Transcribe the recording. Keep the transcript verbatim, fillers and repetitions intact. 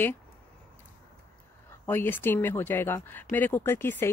और ये स्टीम में हो जाएगा। मेरे कुकर की सही।